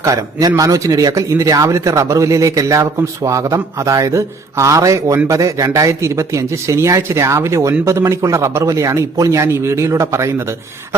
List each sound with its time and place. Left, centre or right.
0.0 s speech: right